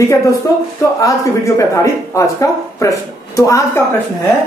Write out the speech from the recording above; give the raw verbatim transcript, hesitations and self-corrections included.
ठीक है दोस्तों, तो आज के वीडियो पर आधारित आज का प्रश्न, तो आज का प्रश्न है।